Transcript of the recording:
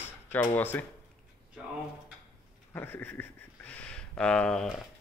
Čau asi. Čau.